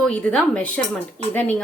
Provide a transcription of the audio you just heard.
இதுதான் மெஷர்மெண்ட். இதை நீங்கள்